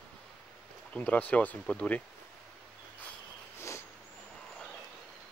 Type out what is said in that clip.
Făcut un traseu azi în pădure.